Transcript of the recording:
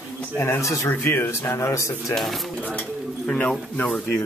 And then this is reviews. Now notice that there are no reviews.